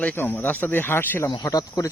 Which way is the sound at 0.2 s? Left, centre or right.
Left.